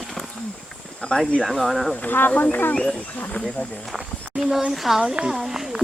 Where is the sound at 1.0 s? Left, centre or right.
Left.